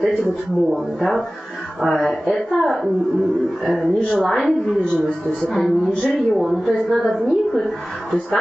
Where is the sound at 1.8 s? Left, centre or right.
Centre.